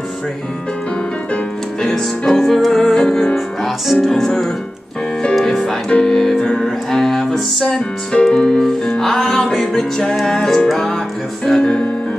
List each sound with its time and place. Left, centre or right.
1.8 s music: centre
3.3 s music: centre